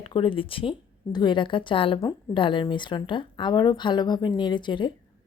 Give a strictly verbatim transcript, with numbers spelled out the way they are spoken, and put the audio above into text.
করে দিচ্ছি ধুয়ে রাখা চাল এবং ডালের মিশ্রণটা। আবারও ভালোভাবে নেড়ে চেড়ে।